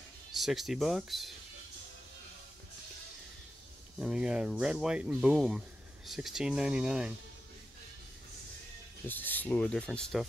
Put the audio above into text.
60 bucks. Then we got Red, White, and Boom, $16.99. Just a slew of different stuff.